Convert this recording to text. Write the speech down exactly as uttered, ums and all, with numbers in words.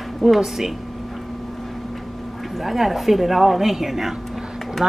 We'll see. 'Cause I gotta fit it all in here now. A lot.